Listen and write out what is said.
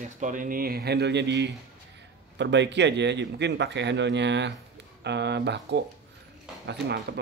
Store ini handle-nya diperbaiki aja ya. Mungkin pakai handle-nya Bahco pasti mantep.